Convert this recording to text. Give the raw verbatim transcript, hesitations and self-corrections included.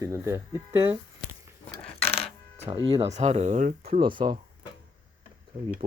있는데, 이때 자, 이 나사를 풀러서 여기.